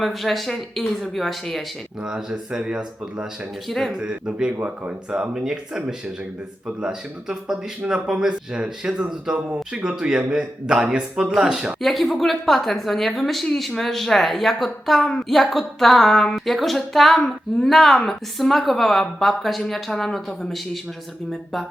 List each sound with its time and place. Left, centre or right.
0.0 s a woman's voice: centre
2.0 s speech: centre
3.7 s a woman's voice: centre
3.9 s speech: centre
5.3 s speech: centre
11.8 s a woman's voice: centre